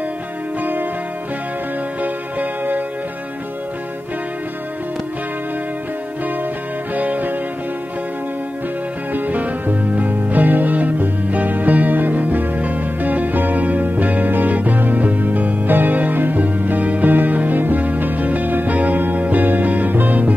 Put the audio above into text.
(no speech)